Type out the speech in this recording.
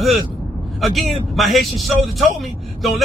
Husband. Again, my Haitian soldier told me, don't let